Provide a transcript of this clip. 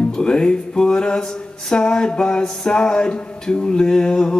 Well, they've put us side by side to live.